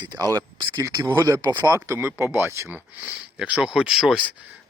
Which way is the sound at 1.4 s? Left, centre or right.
Right.